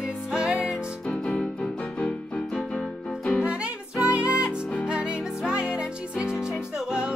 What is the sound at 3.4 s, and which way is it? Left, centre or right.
Music, centre.